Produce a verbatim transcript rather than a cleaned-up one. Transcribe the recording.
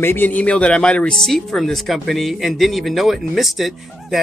Maybe an email that I might have received from this company and didn't even know it and missed it, that.